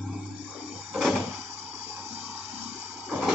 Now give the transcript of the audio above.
(no speech)